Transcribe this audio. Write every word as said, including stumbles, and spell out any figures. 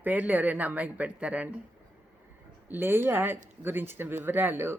పేర్లు ఎవరైనా అమ్మాయికి పెడతారండి? లేయా గురించిన వివరాలు.